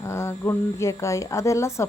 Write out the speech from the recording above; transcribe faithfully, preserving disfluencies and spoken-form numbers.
ಗುಂಡಿಗೆಕಾಯಿ ಅದೆಲ್ಲ.